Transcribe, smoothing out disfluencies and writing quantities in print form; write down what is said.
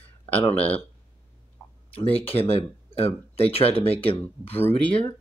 I don't know, make him they tried to make him broodier.